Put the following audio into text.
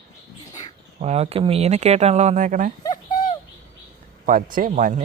വാവയ്ക്ക് മീനൊക്കെ ആയിട്ടാണല്ലോ വന്നേക്കണേ. പച്ചയും മഞ്ഞ.